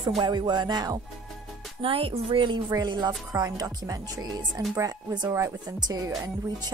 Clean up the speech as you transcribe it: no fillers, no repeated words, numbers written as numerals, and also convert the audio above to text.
From where we were now. And I really, really love crime documentaries, and Brett was alright with them too, and we